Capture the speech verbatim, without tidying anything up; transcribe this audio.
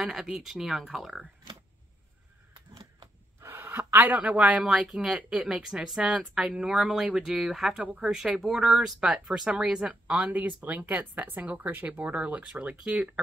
Of each neon color. I don't know why I'm liking it. It makes no sense. I normally would do half double crochet borders, but for some reason on these blankets, that single crochet border looks really cute. I